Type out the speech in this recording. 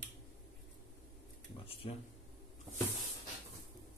Zobaczcie.